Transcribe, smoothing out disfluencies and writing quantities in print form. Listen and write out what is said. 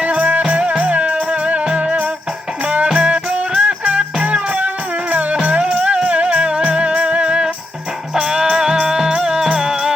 மனதுருக்கத்தில் மன்னனவ.